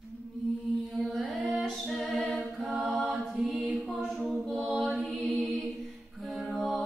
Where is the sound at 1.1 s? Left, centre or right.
Centre.